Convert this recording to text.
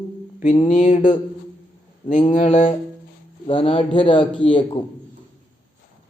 പിന്നീട് നിങ്ങളെ ധനാഢ്യരാക്കിയേക്കും.